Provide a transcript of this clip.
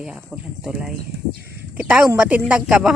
Kaya ako ng tulay. Kita, matindag ka ba?